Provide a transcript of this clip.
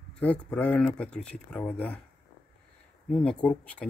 Как правильно подключить провода? Ну, на корпус, конечно.